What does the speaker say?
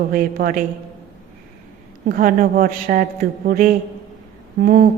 হয়ে পড়ে। ঘন বর্ষার দুপুরে মুখ।